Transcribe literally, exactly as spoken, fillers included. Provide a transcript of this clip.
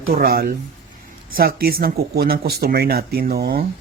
Natural sa case ng kuko ng customer natin, no?